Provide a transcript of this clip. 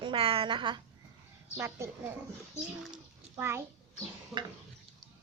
มานะคะ มาติดเลย ไว้